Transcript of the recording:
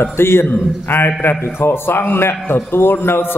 ទាន ឯព្រះភិក្ខុសង្ឃអ្នកទទួលនៅ។